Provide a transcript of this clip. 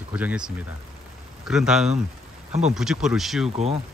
고정했습니다. 그런 다음 한번 부직포를 씌우고.